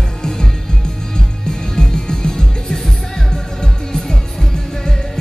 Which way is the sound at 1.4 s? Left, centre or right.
Left.